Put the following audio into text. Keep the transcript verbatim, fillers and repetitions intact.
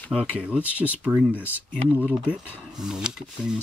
Okay, let's just bring this in a little bit and we'll look at things.